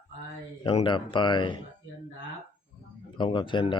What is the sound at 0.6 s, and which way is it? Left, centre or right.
Speech, left.